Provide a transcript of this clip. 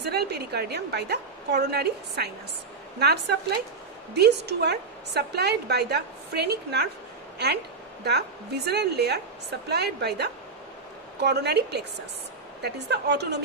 Visceral pericardium by the coronary sinus. Nerve supply, these two are supplied by the phrenic nerve and the visceral layer supplied by the coronary plexus, that is the autonomic.